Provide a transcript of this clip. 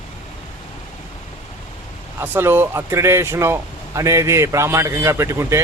అసలు అక్రిడేషను అనేది ప్రామాణికంగా పెట్టుకుంటే.